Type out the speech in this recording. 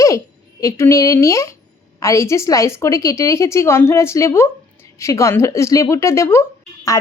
একটু নেড়ে নিয়ে, আর এই যে স্লাইস করে কেটে রেখেছি গন্ধরাজ লেবু, সেই গন্ধরাজ লেবুটা দেবো। আর